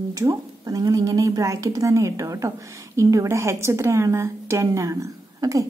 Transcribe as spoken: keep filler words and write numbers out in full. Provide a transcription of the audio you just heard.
Into, അപ്പോൾ നിങ്ങൾ ഇങ്ങനെ ഈ ബ്രാക്കറ്റ് തന്നെ ഇട്ടോ കേട്ടോ, ഇൻറ്റു ഇവിടെ ഹെച്ച് എത്രയാണ്? ടെൻ ആണ്. ഓക്കെ.